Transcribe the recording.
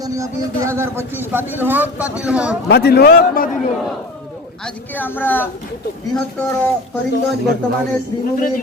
বিল 2025 বাতিল হোক, বাতিল হোক। বাতিল হোক, বাতিল হোক। আজকে আমরা বৃহত্তর করিমগঞ্জ বর্তমানে শ্রীভূমি।